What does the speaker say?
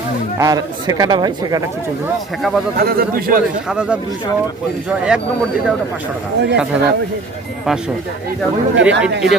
আর সেকাটা ভাই, সেকাটা কি চলছে? শেখা বাজার 7200, 7200, 300, এক নম্বর যেটা ওটা 500 টাকা। 7500। এটা।